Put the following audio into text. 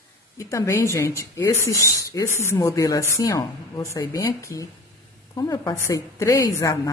E também, gente, esses modelos assim, ó, vou sair bem aqui. Como eu passei três na